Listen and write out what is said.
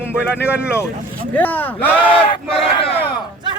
मुंबईला निघालेलो आहोत. लाख मराठा.